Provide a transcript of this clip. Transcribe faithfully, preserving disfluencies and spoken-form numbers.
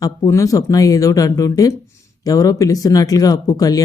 అప్పును స్వప్న ఏదో ఒకటి అంటుంటే ఎవరో పిలుస్తున్నట్లుగా అప్పు కళ్యాణ్.